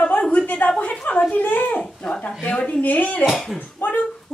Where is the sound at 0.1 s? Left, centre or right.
Left.